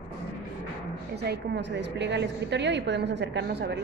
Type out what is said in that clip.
Es ahí como se despliega el escritorio y podemos acercarnos a ver.